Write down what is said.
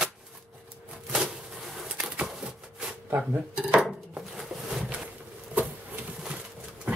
Так, да?